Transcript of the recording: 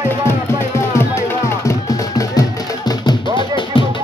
भाई वाह, भाई वाह, भाई वाह। बहुत ही अच्छी।